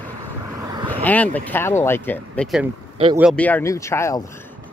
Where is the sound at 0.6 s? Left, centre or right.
Centre.